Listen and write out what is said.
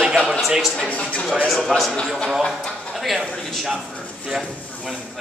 You got what it takes to maybe win your class and possibly the overall? I think I have a pretty good shot for winning the class.